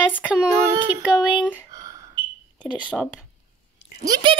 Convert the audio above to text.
Yes, come on, keep going. Did it stop? You did